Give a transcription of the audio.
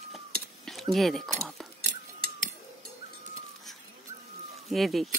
ये देखो आप, ये देखिए।